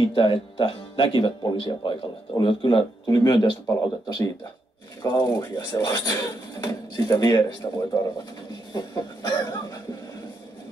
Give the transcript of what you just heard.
Että näkivät poliisia paikalla. Että olivat kyllä, tuli myönteistä palautetta siitä. Kauhia selosta. Siitä vierestä voi arvata.